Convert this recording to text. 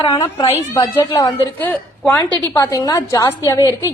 Price பட்ஜெட்ல வந்திருக்கு. Quantity பாத்தீங்கன்னா ஜாஸ்தியாவே இருக்கு.